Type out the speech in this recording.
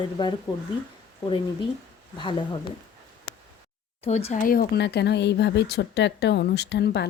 বার করবি, করে নিবি, ভালো হবে। তো যাই হোক না কেন, এইভাবেই ছোট্ট একটা অনুষ্ঠান।